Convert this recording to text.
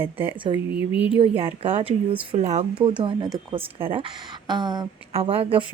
ಇದ್ದೆ. ಸೊ ಈ ವಿಡಿಯೋ ಯಾರಿಗಾದ್ರೂ ಯೂಸ್ಫುಲ್ ಆಗ್ಬೋದು ಅನ್ನೋದಕ್ಕೋಸ್ಕರ ಆವಾಗ.